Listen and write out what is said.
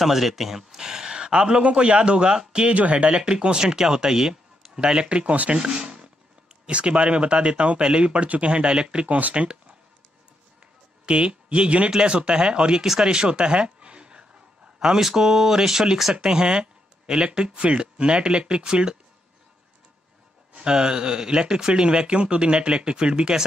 समझ लेते हैं। आप लोगों को याद होगा के जो है डाइलेक्ट्रिक कांस्टेंट क्या होता है, ये डाइलेक्ट्रिक कांस्टेंट इसके बारे में बता देता हूं, पहले भी पढ़ चुके हैं। डाइलेक्ट्रिक कांस्टेंट के ये यूनिटलेस होता है और ये किसका रेशियो होता है, हम इसको रेशियो लिख सकते हैं electric field, net electric field, electric field in vacuum to the net electric field भी कह सकते।